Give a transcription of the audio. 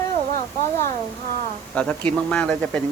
หนูหมักฝรั่งค่ะ แต่ถ้ากินมากๆแล้วจะเป็น